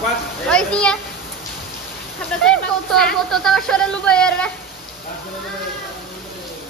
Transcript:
Oizinha. Voltou, tava chorando no banheiro, né?